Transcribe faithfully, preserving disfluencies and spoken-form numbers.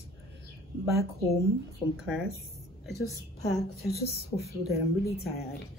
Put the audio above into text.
Back home from class. I just packed. I just offloaded. I'm really tired.